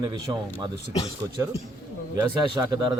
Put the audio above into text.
విషయం మా దృష్టికి తీసుకొచ్చారు. వ్యవసాయ శాఖ ద్వారా.